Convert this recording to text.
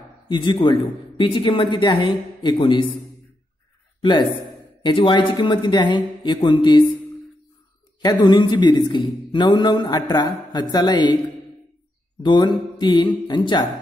Is equal to पीची किंमत किती आहे? 19, प्लस याची वायची किंमत किती आहे? 29. ह्या दोन्हींची बेरीज केली, 9 9 18, हातचाला 1, 2, 3 आणि 4.